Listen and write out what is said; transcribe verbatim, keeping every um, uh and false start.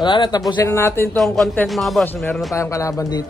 Wala na, tapusin na natin tong content mga boss. Meron na tayong kalaban dito.